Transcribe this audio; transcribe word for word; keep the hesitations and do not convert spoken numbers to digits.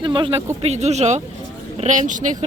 Można kupić dużo ręcznych.